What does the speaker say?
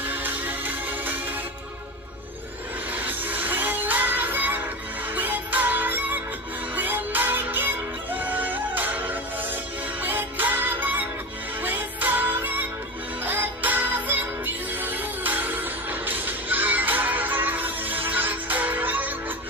We're rising, we're falling, we'll make it through. We're climbing, we're soaring, a thousand views.